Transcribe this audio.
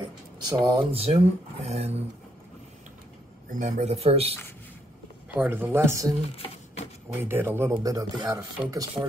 So I'll zoom and remember the first part of the lesson, we did a little bit of the out of focus part.